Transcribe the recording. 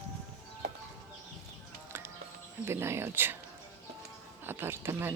Wynająć apartament.